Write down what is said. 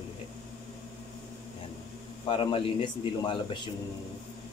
Yan. Para malinis, hindi lumalabas yung